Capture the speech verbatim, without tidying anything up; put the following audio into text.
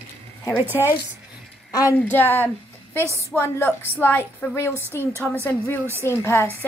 Here it is. And um, this one looks like the real Steam Thomas and real Steam Percy.